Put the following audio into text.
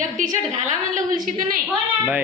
एक T shirt घाला म्हणलं उलशी तर नाही. नाही.